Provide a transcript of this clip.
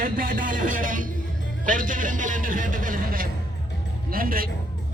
ஏற்பாட்டாளர்களிடம் கொடுத்து விடுங்கள் என்று கேட்டுக்கொள்கின்றோம். நன்றி.